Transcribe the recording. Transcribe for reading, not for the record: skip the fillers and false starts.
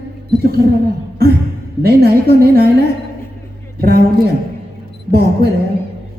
พระเจ้าค่ะ อ่ะไหนๆก็ไหนๆแล้ว เราเนี่ย บอกไว้แล้ว